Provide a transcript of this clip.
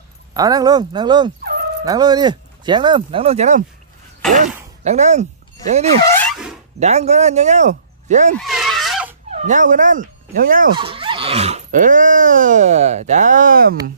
เอานั่งลง นั่งลง นั่งลงดิ เสียงนำ นั่งลง เสียงนำ เสียงดังๆ เสียงดี ดังกว่านั้น ยาวๆ เสียงยาวกว่านั้น ยาวๆ เออ จำ